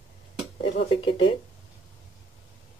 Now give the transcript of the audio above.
এভাবে কেটে।